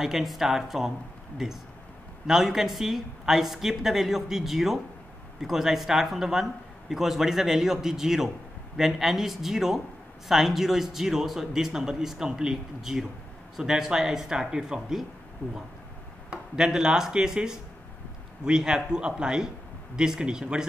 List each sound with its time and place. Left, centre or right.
0.0 s speech: centre
15.4 s speech: left
16.5 s speech: centre